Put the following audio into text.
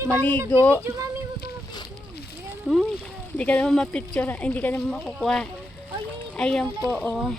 Maligo. Hindi ka naman mapicture, hindi ka naman makukuha. Ayan po, oh.